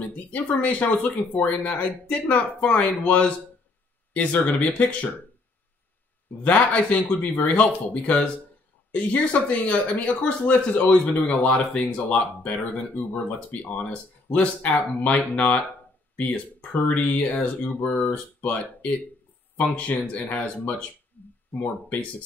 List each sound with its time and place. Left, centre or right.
0.1 s speech: left
6.4 s speech: left
19.8 s speech: left